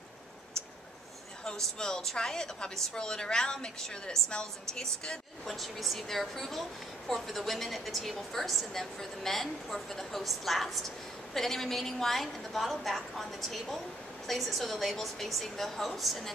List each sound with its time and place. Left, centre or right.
1.8 s a woman's voice: centre